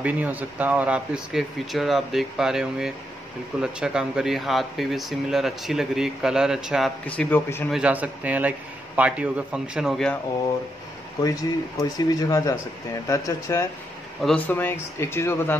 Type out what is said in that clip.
भी नहीं हो सकता। और आप इसके फीचर आप देख पा रहे होंगे, बिल्कुल अच्छा काम कर रही है। हाथ पे भी सिमिलर अच्छी लग रही है, कलर अच्छा है। आप किसी भी ओकेशन में जा सकते हैं, लाइक पार्टी हो गया, फंक्शन हो गया, और कोई सी भी जगह जा सकते हैं। टच अच्छा है। और दोस्तों मैं एक चीज़ और बताना।